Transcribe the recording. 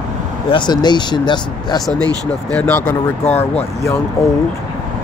That's a nation. That's a nation of, they're not going to regard what? Young, old.